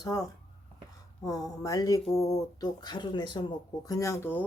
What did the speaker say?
말리고 또 가루 내서 먹고 그냥도.